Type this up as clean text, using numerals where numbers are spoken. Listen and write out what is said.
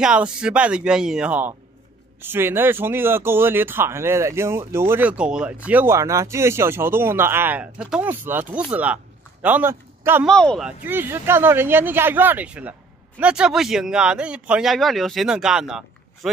下子失败的原因哈，水呢是从那个沟子里淌下来的，流过这个沟子，结果呢，这个小桥洞呢，哎，它冻死了，堵死了，然后呢，干冒了，就一直干到人家那家院里去了。那这不行啊，那你跑人家院里头谁能干呢？所以。